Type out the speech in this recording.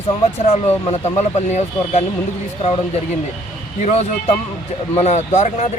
సంవత్సరాల్లో మన తంబళ్లపల్లి నియోజకవర్గాన్ని ముందుకు తీసుకురావడం జరిగింది. ఈరోజు మన ద్వారకనాథ్.